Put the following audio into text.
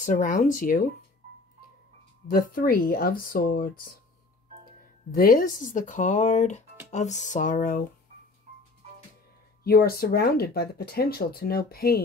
Surrounds you, the Three of Swords. This is the card of sorrow. You are surrounded by the potential to know pain.